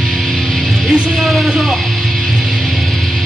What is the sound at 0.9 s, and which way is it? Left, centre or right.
Music, centre.